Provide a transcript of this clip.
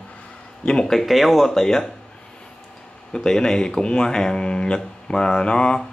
Với một cây kéo tỉa. Cái tỉa này thì cũng hàng Nhật mà nó.